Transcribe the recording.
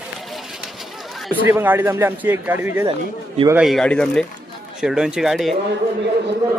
दुसरी पण गाडी जमली आमची, एक गाडी विजय झाली. ही बघा, ही गाडी जमले, शेरडोनची गाडी आहे.